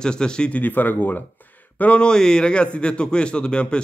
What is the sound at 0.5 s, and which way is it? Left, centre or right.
Speech, left.